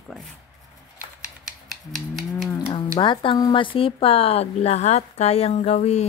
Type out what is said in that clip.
Ang batang masipag, lahat kayang gawin.